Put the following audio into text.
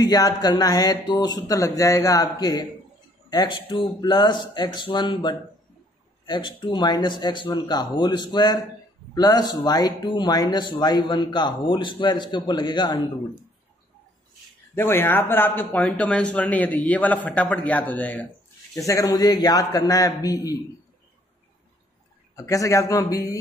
ज्ञात करना है तो सूत्र लग जाएगा आपके x2 plus x1 but x2 minus x1 का whole square plus y2 minus y1 का होल स्क्वायर, इसके ऊपर लगेगा अंडर रूट। देखो यहाँ पर आपके point of -1 नहीं है तो ये वाला फटाफट ज्ञात हो जाएगा। जैसे अगर मुझे ज्ञात करना है BE, अब कैसे ज्ञात करूँ BE?